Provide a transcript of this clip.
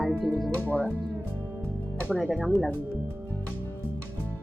তুলে দেবো বড়া। এখন এটাকে আমি লাগিয়ে দেবো।